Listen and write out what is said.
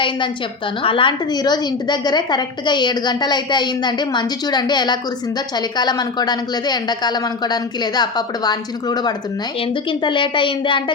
అయిందని చెప్తాను. అలాంటిది ఈ రోజు ఇంటి దగ్గరే కరెక్ట్ గా 7 గంటలు అయితే అయ్యిందండి. మంచు చూడండి ఎలా కురిసిందో. చలికాలం అనుకోవడానికి లేదు, ఎండాకాలం అనుకోవడానికి లేదు, అప్పుడప్పుడు వాన చినుకులు కూడా పడుతున్నాయి. ఎందుకు ఇంత లేట్ అయ్యింది అంటే